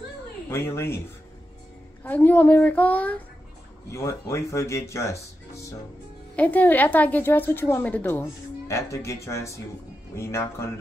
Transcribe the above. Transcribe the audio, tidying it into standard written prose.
When you leave? You want me to record? You want wait for you get dressed. So. And then after I get dressed, what you want me to do? After get dressed, you knock on the